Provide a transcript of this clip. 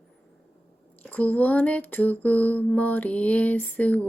구원의 투구 머리에 쓰고.